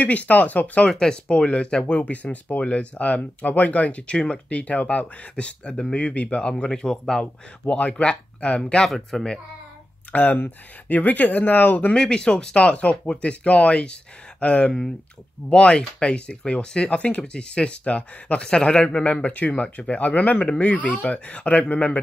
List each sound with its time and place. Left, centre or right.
0.0 s speech: left
0.8 s speech: centre
6.7 s speech: centre
7.6 s speech: left
8.8 s speech: centre
10.1 s speech: left
11.9 s speech: centre